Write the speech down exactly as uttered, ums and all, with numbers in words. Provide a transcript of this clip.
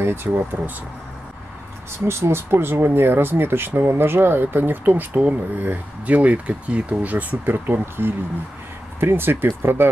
Эти вопросы. Смысл использования разметочного ножа — это не в том, что он делает какие-то уже супер тонкие линии. В принципе, в продаже